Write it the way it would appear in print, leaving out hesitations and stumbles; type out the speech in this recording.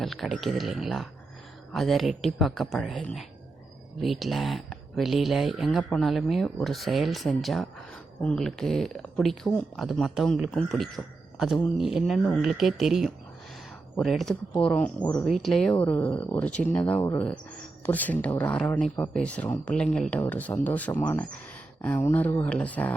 கிடைக்கிது இல்லைங்களா? அதை ரெட்டிப்பாக்க பழகுங்க. வீட்டில், வெளியில் எங்கே போனாலுமே ஒரு செயல் செஞ்சால் உங்களுக்கு பிடிக்கும், அது மற்றவங்களுக்கும் பிடிக்கும். அது என்னென்னு உங்களுக்கே தெரியும். ஒரு இடத்துக்கு போகிறோம், ஒரு வீட்டிலையே ஒரு ஒரு சின்னதாக ஒரு புருஷன்ட்ட ஒரு அரவணைப்பாக பேசுகிறோம், பிள்ளைங்கள்ட்ட ஒரு சந்தோஷமான உணர்வுகளை.